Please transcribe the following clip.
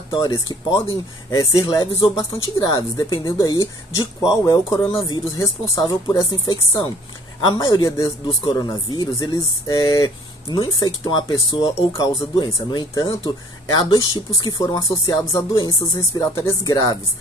Que podem ser leves ou bastante graves, dependendo aí de qual é o coronavírus responsável por essa infecção. A maioria dos coronavírus, eles não infectam a pessoa ou causam doença. No entanto, há dois tipos que foram associados a doenças respiratórias graves.